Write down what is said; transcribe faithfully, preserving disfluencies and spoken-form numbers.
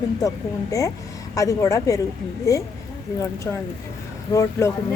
తక్కువ ఉంటే అది కూడా పెరుగుతుంది. ఇదిగోండి చూడండి, రోట్లోకి.